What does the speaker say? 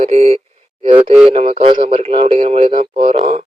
மாதிரி ஏதாவது நம்ம காசு சம்பாதிக்கலாம் அப்படிங்கிற மாதிரி தான் போகிறோம்.